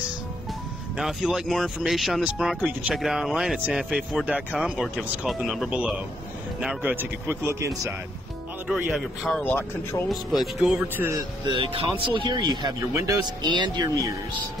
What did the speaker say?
Now, if you'd like more information on this Bronco, you can check it out online at santafeford.com or give us a call at the number below. Now we're going to take a quick look inside. On the door, you have your power lock controls, but if you go over to the console here, you have your windows and your mirrors.